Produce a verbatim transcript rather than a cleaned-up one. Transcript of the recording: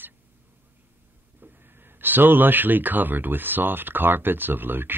So lushly covered with soft carpets of luxurious.